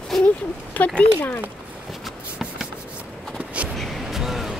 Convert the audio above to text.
Then you can put these on.